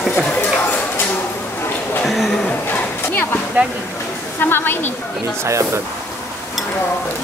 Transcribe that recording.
Ini apa? Daging. Sama sama ini. Ini sayap.